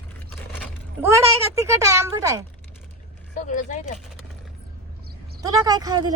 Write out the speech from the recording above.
गोड आहे का तिखट आहे, आंबट आहे? सगळं जाईल. तुला काय खायला दिलं?